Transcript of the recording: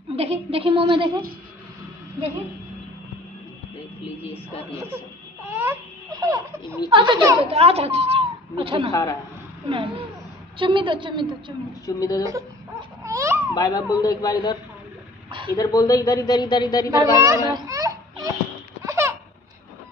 देखिए देखिए मुंह में देखिए देखिए। देख लीजिए इसका रिएक्शन। अच्छा अच्छा अच्छा अच्छा अच्छा ना खा रहा है। नहीं, चुम्मी दो चुम्मी दो चुम्मी चुम्मी दे दो। बाय बाय बोल दो एक बार, इधर इधर बोल दो, इधर इधर इधर इधर इधर, bye bye.